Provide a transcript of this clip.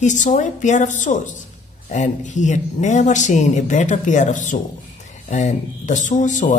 He saw a pair of shoes, and he had never seen a better pair of shoes. And the shoes were